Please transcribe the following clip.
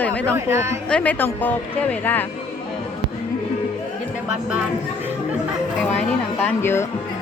ยไม่ต้องปลูกเอ้ยไม่ต้องปอกแค่เวลา กินแบบบาน ไปไว้นี่น้ำตาลเยอะ